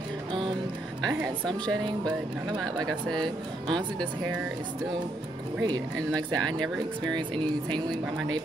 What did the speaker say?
I had some shedding, but not a lot. Like I said, honestly, this hair is still great. And like I said, I never experienced any tangling by my nape.